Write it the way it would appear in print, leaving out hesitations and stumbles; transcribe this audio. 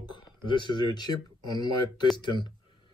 This is your chip on my testing.